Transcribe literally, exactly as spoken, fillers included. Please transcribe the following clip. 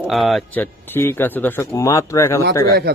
আচ্ছা ঠিক আছে দর্শক, মাত্র এক হাজার টাকা।